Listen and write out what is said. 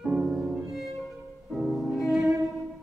(no speech)